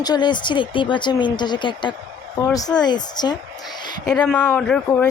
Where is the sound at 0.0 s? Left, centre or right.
Centre.